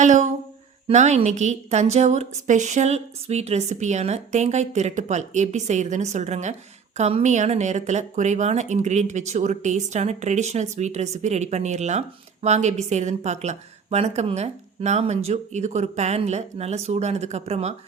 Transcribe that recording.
Hello, நான் இன்னைக்கு Thanjavur special sweet ரெசிபியான தேங்காய் திரட்டுப்பால் எப்படி செய்கிறதுன்னு சொல்கிறேங்க. கம்மியான நேரத்தில் குறைவான இன்க்ரீடியன்ட் வச்சு ஒரு டேஸ்டான traditional sweet recipe ready பண்ணிடலாம். வாங்க எப்படி செய்கிறதுன்னு பார்க்கலாம். வணக்கம்ங்க, நான் மஞ்சு. இதுக்கு ஒரு பேனில் நல்லா சூடானதுக்கப்புறமா